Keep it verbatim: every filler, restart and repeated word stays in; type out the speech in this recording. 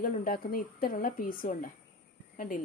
ഉണ്ടാക്കുന്ന ഇത്തരമുള്ള പീസ് കൊണ്ടാണ്, കണ്ടില്ലേ?